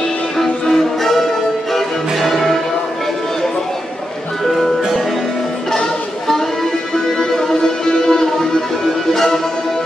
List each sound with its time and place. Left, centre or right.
0.4 s music: centre
5.7 s music: centre
7.8 s music: left